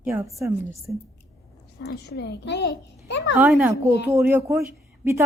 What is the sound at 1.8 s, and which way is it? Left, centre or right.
A child's voice, left.